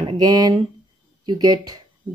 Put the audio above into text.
Again, you get